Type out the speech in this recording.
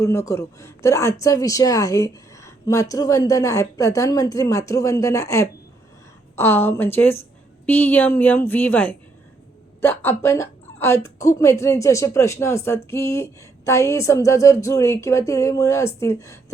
पूर्ण करू. तर आजचा विषय आहे मातृवंदना ॲप, प्रधानमंत्री मातृवंदना ॲप म्हणजेच PMMVY. तर आपण आज खूप मैत्रिणींचे असे प्रश्न असतात की ताई, समजा जर जुळे किंवा तिळेमुळे असतील.